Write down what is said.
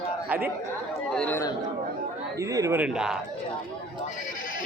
అది ఇది 22.